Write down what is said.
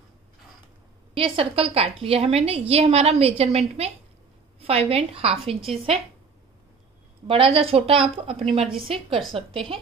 ये सर्कल काट लिया है मैंने। ये हमारा मेजरमेंट में 5.5 इंचेस है। बड़ा या छोटा आप अपनी मर्जी से कर सकते हैं।